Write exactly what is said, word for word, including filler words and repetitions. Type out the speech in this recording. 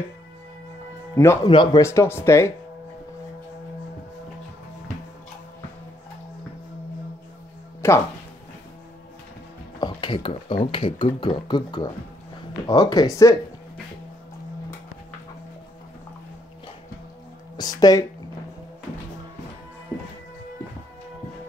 No, no, Bristol, stay. Come. Okay, girl. Okay, good girl, good girl. Okay, sit. Stay.